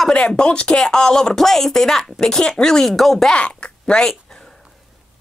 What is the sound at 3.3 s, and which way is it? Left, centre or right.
Speech, left.